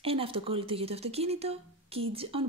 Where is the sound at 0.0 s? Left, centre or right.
Centre.